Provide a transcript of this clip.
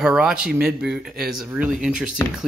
Huarache Midboot is a really interesting